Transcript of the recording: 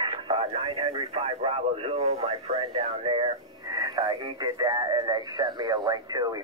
9 Henry 5 Bravo Zulu, my friend down there, he did that, and they sent me a link too. He